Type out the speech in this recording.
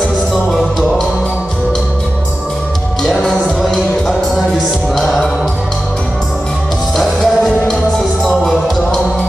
Снова в дом. Для нас двоих одна весна. Тогда вернется снова в дом.